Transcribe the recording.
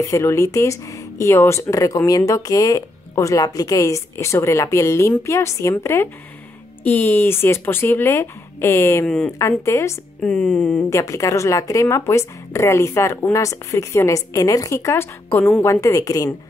Celulitis y os recomiendo que os la apliquéis sobre la piel limpia siempre y, si es posible, antes de aplicaros la crema, pues realizar unas fricciones enérgicas con un guante de crin.